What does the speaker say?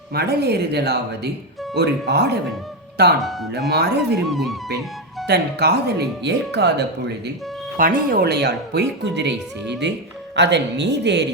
மடலேறுதலாவது ஒரு ஆடவன் தான் உளமாற விரும்பும் பெண் தன் காதலை ஏற்காத பொழுது பனையோலையால் பொய்க்குதிரை செய்து அதன் மீதேறி.